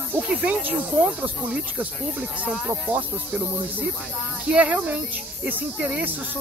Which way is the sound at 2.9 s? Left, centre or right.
Right.